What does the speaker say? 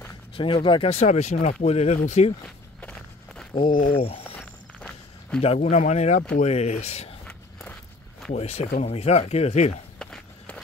Señor de la casa, a ver si no las puede deducir o de alguna manera pues economizar, quiero decir.